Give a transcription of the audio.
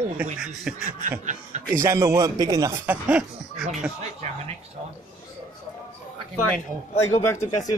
His hammer weren't big enough. I want a sledgehammer next time. Fucking mental. I go back to casino.